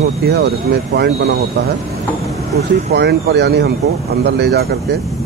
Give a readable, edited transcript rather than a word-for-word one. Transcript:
होती है और इसमें एक पॉइंट बना होता है, उसी पॉइंट पर यानी हमको अंदर ले जा करके।